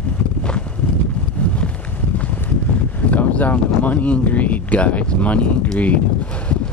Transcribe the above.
Comes down to money and greed, guys. Money and greed.